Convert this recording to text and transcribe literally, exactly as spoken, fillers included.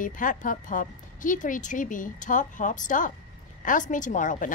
Pat, pup, pop, he three, tree, bee, top, hop, stop. Ask me tomorrow, but not.